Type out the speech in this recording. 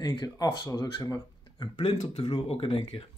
Één keer af, zoals ook zeg maar een plint op de vloer ook in één keer.